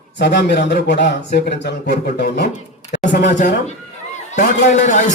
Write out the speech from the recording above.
సదా మీరందరూ కూడా స్వీకరించాలని కోరుకుంటా ఉన్నాం. సమాచారం తోటలో.